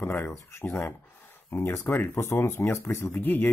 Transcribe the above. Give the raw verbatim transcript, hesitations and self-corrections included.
Понравилось. Уж не знаю, мы не разговаривали. Просто он меня спросил, где я.